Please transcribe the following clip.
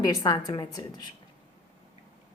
1 santimetredir.